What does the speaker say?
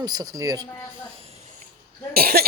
Sıkılıyor.